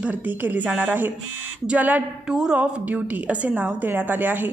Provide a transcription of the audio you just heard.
भरती केली जाणार आहे, ज्याला tour of duty असे नाव देण्यात आले आहे.